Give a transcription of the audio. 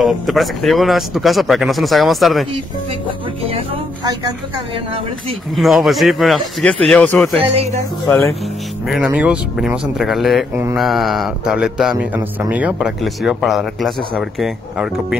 ¿Te parece que te llevo una vez a tu casa para que no se nos haga más tarde? Sí, perfecto, porque ya no alcanzo camión ahora sí. No, pues sí, pero si quieres te llevo, súbete. Dale, gracias. Vale. Miren, amigos, venimos a entregarle una tableta a nuestra amiga para que le sirva para dar clases, a ver qué opina.